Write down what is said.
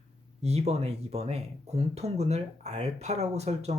2번에 공통근을 알파라고 설정.